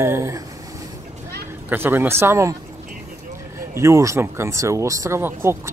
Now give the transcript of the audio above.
Который на самом южном конце острова.